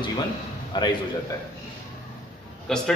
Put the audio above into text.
G1 arise हो जाता है। कस्टर्ड।